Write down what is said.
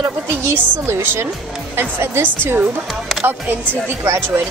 It up with the yeast solution and fed this tube up into the graduated